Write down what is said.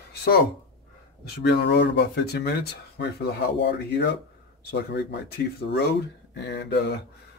So, I should be on the road in about 15 minutes. Wait for the hot water to heat up so I can make my tea for the road. And